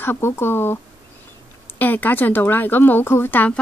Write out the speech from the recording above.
合嗰個解像度啦。如果冇，佢會彈翻。